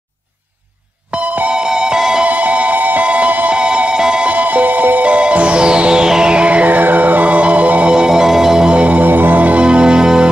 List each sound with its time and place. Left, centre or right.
1.1 s music: right
1.5 s music: right
2.2 s music: right
3.5 s music: right
4.3 s music: right
5.0 s music: right
7.9 s music: centre
8.6 s music: right
9.7 s music: right